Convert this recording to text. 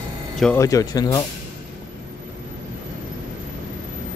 929全程。